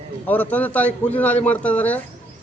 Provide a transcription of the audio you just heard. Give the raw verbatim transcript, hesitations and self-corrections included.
ಅವರ ತಂದೆ ತಾಯಿ ಕೂಲಿ ನಾಲಿ ಮಾಡ್ತಾ ಇದ್ದಾರೆ.